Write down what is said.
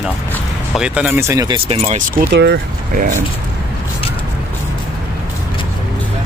No? Pakita namin sa inyo guys, may mga scooter. Ayan.